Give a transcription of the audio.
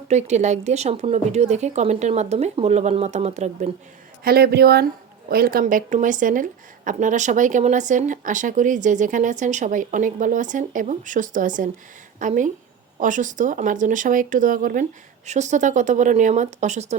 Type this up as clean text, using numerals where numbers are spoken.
একটি লাইক দিয়ে সম্পূর্ণ ভিডিও দেখে কমেন্টের মাধ্যমে মূল্যবান মতামত রাখবেন। Hello everyone, welcome back to my channel. আপনারা সবাই কেমন আছেন? আশা করি যে যেখানে আছেন সবাই অনেক ভালো আছেন এবং সুস্থ আছেন। আমি অসুস্থ, আমার জন্য সবাই একটু দোয়া করবেন। সুস্থতা কত বড় নিয়ামত, অসুস্থ।